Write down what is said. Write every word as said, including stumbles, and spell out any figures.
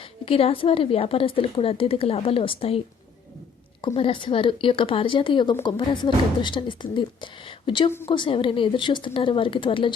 ఇక ఈ రాశి వారి వ్యాపారస్తులకు కూడా అత్యధిక లాభాలు వస్తాయి. కుంభరాశి వారు ఈ యొక్క పారిజాత యోగం కుంభరాశి వారికి అదృష్టాన్ని ఇస్తుంది. ఉద్యోగం కోసం ఎవరైనా ఎదురు చూస్తున్నారో వారికి త్వరలో.